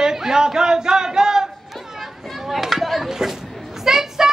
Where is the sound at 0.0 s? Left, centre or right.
Centre.